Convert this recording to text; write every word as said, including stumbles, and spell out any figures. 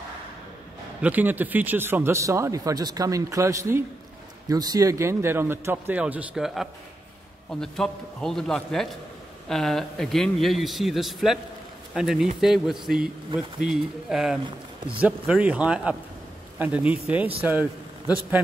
Looking at the features from this side, if I just come in closely, you'll see again that on the top there, I'll just go up on the top, hold it like that. Uh, again, here you see this flap underneath there with the, with the um, zip very high up underneath there. So this panel